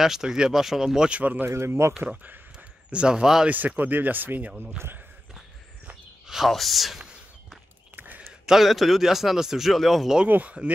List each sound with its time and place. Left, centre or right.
0.0 s speech: centre
1.2 s speech: right
1.5 s speech: right
2.9 s speech: centre
3.4 s speech: right
6.2 s speech: centre
7.9 s a sound: right
8.3 s a man's voice: centre
10.2 s speech: right